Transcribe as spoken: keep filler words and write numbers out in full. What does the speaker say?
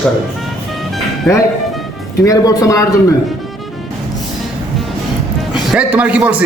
করে। হ্যাঁ, তুমি আর বলছো মারার জন্য? এই, তোমার কি বলছি?